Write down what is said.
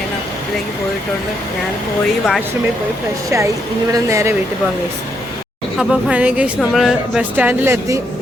അപ്പുറത്തേക്ക് പോയിട്ടുണ്ട്. ഞാൻ പോയി വാഷ്റൂമിൽ പോയി ഫ്രഷായി. ഇനി ഇവിടെ നേരെ വീട്ടിൽ പോകാം ഗൈസ്. അപ്പോൾ ഫൈനൽ ഗൈസ്, നമ്മൾ ബസ് സ്റ്റാൻഡിലെത്തി.